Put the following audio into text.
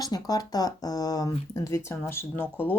Карта, дивіться, наше дно колоди.